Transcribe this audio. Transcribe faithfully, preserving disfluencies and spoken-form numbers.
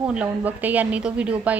Phone लावून बघते. यांनी तो व्हिडिओ पाहिला.